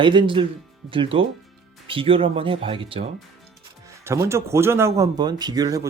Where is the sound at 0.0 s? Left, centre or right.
Centre.